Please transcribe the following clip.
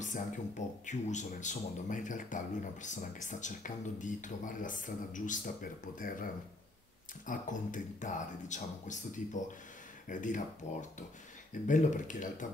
Anche un po' chiuso nel suo mondo, ma in realtà lui è una persona che sta cercando di trovare la strada giusta per poter accontentare, diciamo, questo tipo di rapporto. È bello perché in realtà